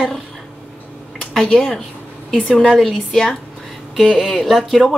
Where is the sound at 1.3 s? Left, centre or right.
Centre.